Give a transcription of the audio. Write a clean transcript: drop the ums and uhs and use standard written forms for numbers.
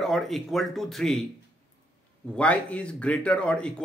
Or equal to 3, y is greater or equal.